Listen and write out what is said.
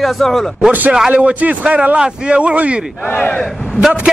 War Sheekh Cali Wajiis khayr Allah siiye wuxuu yidhi dadka.